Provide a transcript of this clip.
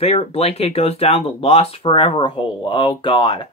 Favorite blanket goes down the lost forever hole. Oh god.